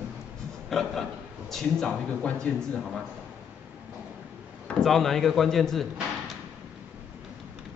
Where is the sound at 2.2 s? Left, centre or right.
Centre.